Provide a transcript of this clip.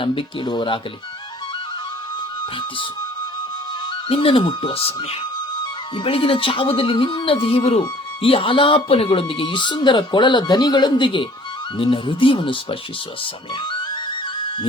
ನಂಬಿಕೆ ಇಡುವವರಾಗಲಿ. ಪ್ರಾರ್ಥಿಸು. ನಿನ್ನನ್ನು ಮುಟ್ಟುವ ಸಮಯ. ಈ ಬೆಳಗಿನ ಜಾವದಲ್ಲಿ ನಿನ್ನ ದೇವರು ಈ ಆಲಾಪನೆಗಳೊಂದಿಗೆ, ಈ ಸುಂದರ ಕೊಳಲ ದನಿಗಳೊಂದಿಗೆ ನಿನ್ನ ಹೃದಯವನ್ನು ಸ್ಪರ್ಶಿಸುವ ಸಮಯ.